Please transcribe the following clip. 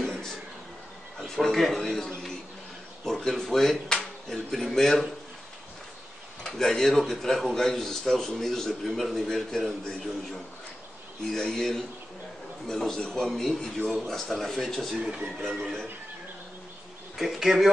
Descanse. Alfredo Rodríguez Lili. Porque él fue el primer gallero que trajo gallos de Estados Unidos de primer nivel, que eran de John Young. Y de ahí él me los dejó a mí y yo hasta la fecha sigo comprándole. ¿Qué vio?